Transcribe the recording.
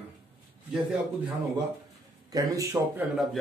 जैसे आपको ध्यान होगा, केमिस्ट शॉप पे अगर आप